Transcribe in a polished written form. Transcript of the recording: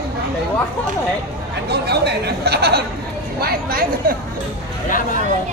Kỳ quá thiệt. Anh có con gấu này nè. Bán.